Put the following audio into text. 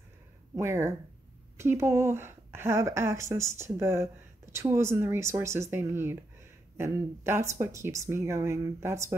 where people have access to the tools and the resources they need. And that's what keeps me going.